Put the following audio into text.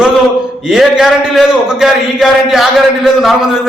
ఈరోజు ఏ గ్యారంటీ లేదు, ఒక గ్యారంటీ, ఈ గ్యారంటీ ఆ గ్యారంటీ లేదు. 420.